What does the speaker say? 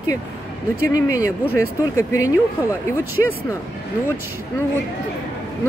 Но тем не менее, боже, я столько перенюхала. И вот честно, ну вот.